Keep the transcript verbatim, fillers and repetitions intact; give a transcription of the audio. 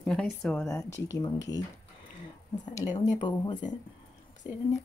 I saw that cheeky monkey. Was that a little nibble, was it? Was it a nibble?